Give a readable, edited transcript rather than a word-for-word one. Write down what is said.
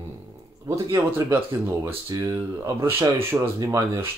Вот такие вот, ребятки, новости. Обращаю еще раз внимание, что